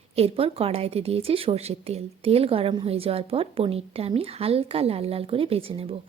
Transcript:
এরপর কড়াইতে দিয়েছি সর্ষের তেল। তেল গরম হয়ে যাওয়ার পর পনিরটা আমি হালকা লাল লাল করে ভেজে নেব।